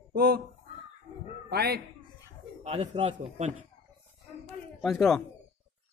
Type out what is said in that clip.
4 5। आदर्श करो इसको, पंच पंच करो।